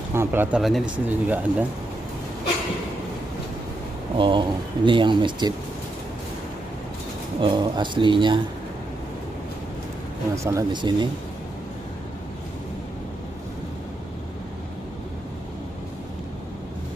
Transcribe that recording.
Nah, pelatarannya di sini juga ada. Oh, ini yang masjid aslinya. Kalau salah di sini.